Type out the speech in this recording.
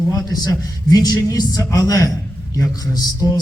В інше місце, але як Христос.